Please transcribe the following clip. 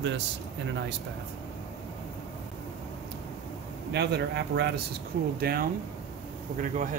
This in an ice bath. Now that our apparatus is cooled down, we're going to go ahead.